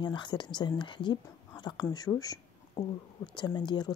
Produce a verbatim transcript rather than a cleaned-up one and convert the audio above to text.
أنا اختاريت مثلا هنا الحليب رقم جوج والثمن ديالو.